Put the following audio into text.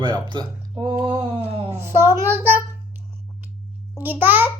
Yaptı. Oo. Sonra da gider.